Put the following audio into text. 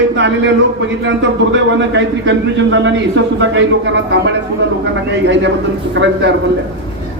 आलेले लोक बघितल्यानंतर दुर्दैवानं काहीतरी कन्फ्युजन झालं आणि इथं सुद्धा काही लोकांना, तांबाड्यात सुद्धा लोकांना काही घ्यायच्याबद्दल करायला तयार झाल्या.